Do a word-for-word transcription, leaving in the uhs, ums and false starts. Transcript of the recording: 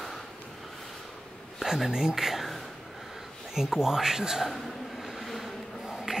Pen and ink. Ink washes. Okay.